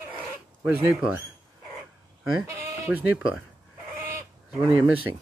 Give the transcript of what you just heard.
Where's Nupai? Hey? Where's Nupai? There's one of you missing.